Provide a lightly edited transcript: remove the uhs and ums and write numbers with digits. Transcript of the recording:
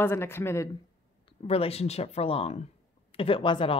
Wasn't a committed relationship for long, if it was at all.